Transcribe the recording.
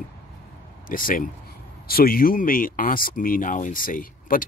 The same. So you may ask me now and say, but